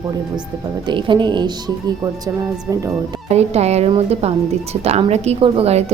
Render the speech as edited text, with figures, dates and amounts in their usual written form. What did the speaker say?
পরে বুঝতে পারবে। তো এখানে এসে কী করছে আমার হাজব্যান্ড, ও গাড়ির টায়ারের মধ্যে পাম্প দিচ্ছে। তো আমরা কি করব, গাড়িতে